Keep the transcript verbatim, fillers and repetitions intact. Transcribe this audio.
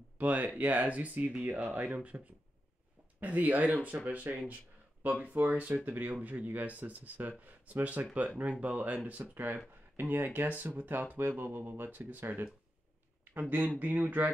But yeah, as you see, the uh, item shop, the item shop has changed. But before I start the video, be sure you guys to, to, to smash like button, ring bell, and to subscribe. And yeah, I guess without wait, let's get started. The, the new Dragon.